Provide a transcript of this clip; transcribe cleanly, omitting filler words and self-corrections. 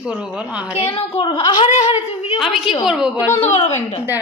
করবো বল? আহারে। কেন করবো? আহারে আহারে, তুমি ভিডিও আমি কি করবো বল? বন্ধ করো ব্যাংকটা।